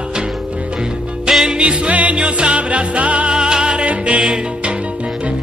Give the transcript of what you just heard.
En mis sueños abrazarte.